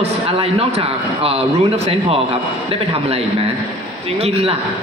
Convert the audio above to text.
อะไรนอกจากRuin of Saint Paul ครับ ได้ไปทำอะไรอีกไหม กินล่ะ